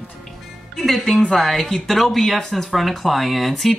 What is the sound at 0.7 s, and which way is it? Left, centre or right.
Speech, centre.